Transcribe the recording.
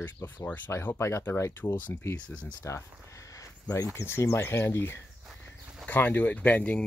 Before, so I hope I got the right tools and pieces and stuff. But you can see my handy conduit bending.